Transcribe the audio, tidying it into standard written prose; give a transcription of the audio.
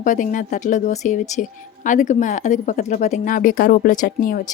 பார்த்திங்கன்னா தட்டில் தோசையை வச்சு அதுக்கு பக்கத்தில் பார்த்திங்கன்னா அப்படியே கருவேப்பிலை சட்னியை வச்சு.